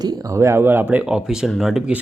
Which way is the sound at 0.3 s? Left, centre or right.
Right.